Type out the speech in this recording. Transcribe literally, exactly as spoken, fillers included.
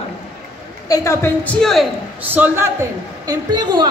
Eta pentsioen, soldaten, enplegua.